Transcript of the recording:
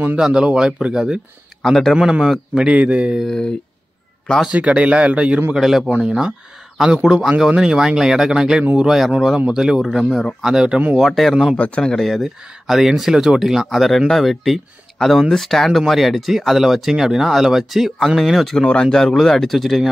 வந்து அந்தளவு உழைப்பு இருக்காது. அந்த ட்ரம்மை நம்ம இது பிளாஸ்டிக் கடையில் இல்லைனா இரும்பு கடையில் போனீங்கன்னா அங்கே வந்து நீங்கள் வாங்கிக்கலாம். எடை கணக்கிலே 100 ரூவா 200 ரூவா தான் முதல்ல ஒரு ட்ரம்மு வரும். அந்த ட்ரம்மு ஓட்டையாக இருந்தாலும் பிரச்சனை கிடையாது. அதை என்சியில் வச்சு ஒட்டிக்கலாம். அதை ரெண்டாக வெட்டி அதை வந்து ஸ்டாண்டு மாதிரி அடித்து அதில் வச்சிங்க அப்படின்னா அதில் வச்சு அங்கனங்கனே வச்சுக்கணும். ஒரு 5-6 குழுது அடித்து வச்சுட்டீங்க.